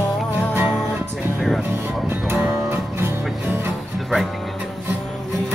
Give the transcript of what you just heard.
To clear up what was going on, which is the right thing to do.